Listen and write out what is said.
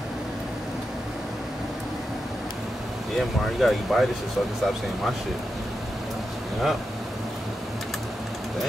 Yeah, Mar, you gotta buy this shit so I can stop saying my shit. Yeah.